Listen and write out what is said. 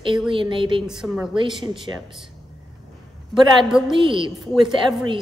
Alienating some relationships. But I believe with every